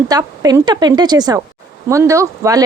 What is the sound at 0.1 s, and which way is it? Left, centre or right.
A woman's voice, centre.